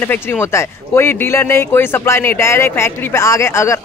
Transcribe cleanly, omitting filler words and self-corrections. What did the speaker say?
Manufacturing होता है, कोई डीलर नहीं, कोई सप्लाई नहीं, डायरेक्ट फैक्ट्री पे आ गए। अगर।